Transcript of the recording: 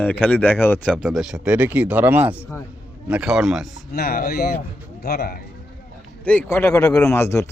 খালি দেখা হচ্ছে আপনাদের সাথে। এটা কি ধরা মাছ না খাওয়ার মাছ? না, ওই ধরা। এই কটা কটা করে মাছ ধরতে।